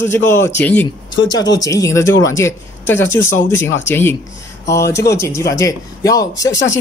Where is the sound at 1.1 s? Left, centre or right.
Centre.